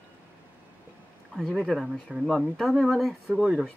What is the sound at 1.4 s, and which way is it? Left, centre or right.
Speech, centre.